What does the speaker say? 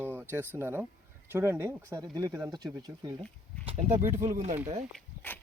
చేస్తున్నాను. చూడండి ఒకసారి దిలీప్, ఇదంతా చూపించు. ఫీల్డ్ ఎంత బ్యూటిఫుల్గా ఉందంటే.